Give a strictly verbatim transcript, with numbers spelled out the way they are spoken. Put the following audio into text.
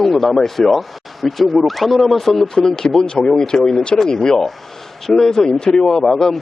정도 남아있어요. 위쪽으로 파노라마 선루프는 기본 적용이 되어 있는 차량이고요. 실내에서 인테리어와 마감.